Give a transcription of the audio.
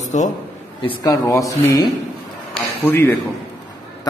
दोस्तों इसका रोशनी आप खुद ही देखो।